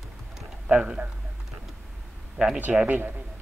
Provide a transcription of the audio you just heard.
Ta gán địa chỉ IP.